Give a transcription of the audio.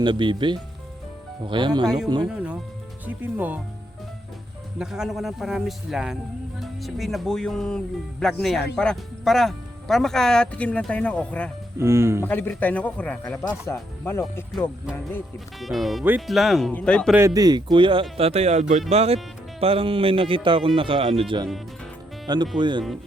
Na bibe. O kaya manok, Para tayong no? Ano, no? Isipin mo, nakakano ka ng Promised Land, sabihin na buo yung vlog na yan, para makatikim lang tayo ng okra. Makalibre tayo ng okra, kalabasa, manok, itlog na native. Di ba? Oh, wait lang. Tay Freddy, Kuya, Tatay Albert, bakit parang may nakita akong nakaano dyan? Ano po yan?